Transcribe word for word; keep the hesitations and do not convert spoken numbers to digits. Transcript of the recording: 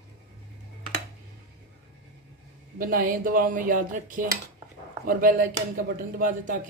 बनाएं, दुआओं में याद रखें और बेल आइकन का बटन दबा दें ताकि।